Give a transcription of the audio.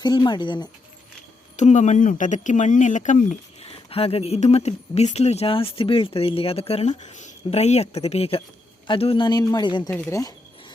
Fill ಮಾಡಿದ್ದೇನೆ. ತುಂಬ ಮಣ್ಣುಂಟು, ಅದಕ್ಕೆ ಮಣ್ಣೆಲ್ಲ ಕಮ್ಮಿ. ಹಾಗಾಗಿ ಇದು ಮತ್ತು ಬಿಸಿಲು ಜಾಸ್ತಿ ಬೀಳ್ತದೆ ಇಲ್ಲಿಗೆ, ಆದ ಕಾರಣ ಡ್ರೈ ಆಗ್ತದೆ ಬೇಗ. ಅದು ನಾನೇನು ಮಾಡಿದೆ ಅಂತ ಹೇಳಿದರೆ,